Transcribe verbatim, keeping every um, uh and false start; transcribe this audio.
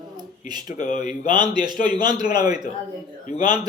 ಇಷ್ಟು ಕ- ಯುಗಾಂತ ಎಷ್ಟೋ ಯುಗಾಂತರಗಳಾಗೋಯ್ತು. ಯುಗಾಂತರ.